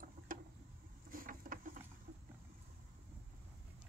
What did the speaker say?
(no speech)